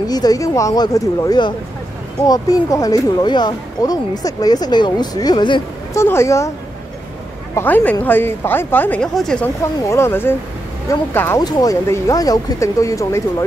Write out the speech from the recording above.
意就已經話我係佢條女啊！我話邊個係你條女啊？我都唔識你，識你老鼠係咪先？真係㗎，擺明一開始係想坤我啦，係咪先？有冇搞錯啊？人哋而家有決定到要做你條女。